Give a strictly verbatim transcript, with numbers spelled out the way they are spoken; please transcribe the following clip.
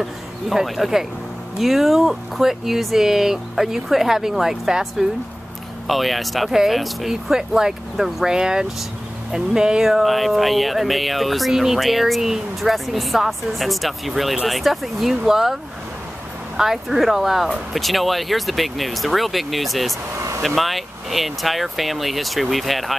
You had, Oh, I didn't. Okay. You quit using, or you quit having like fast food. Oh yeah, I stopped Okay. with fast food. You quit like the ranch and mayo. I, I, yeah, the mayos and the, the creamy and the ranch, dairy dressing creamy, sauces. and That stuff you really like. the stuff that you love. I threw it all out. But you know what? Here's the big news. The real big news is that my entire family history, we've had high